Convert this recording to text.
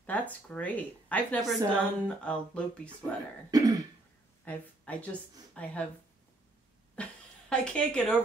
That's great. I've never done a Lopi sweater. I can't get over